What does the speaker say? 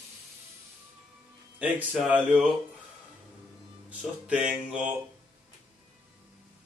Exhalo, sostengo.